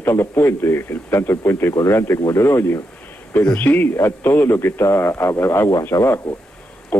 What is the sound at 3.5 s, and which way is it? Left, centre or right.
A man's voice, left.